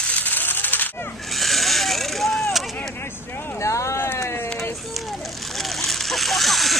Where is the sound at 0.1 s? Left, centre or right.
Left.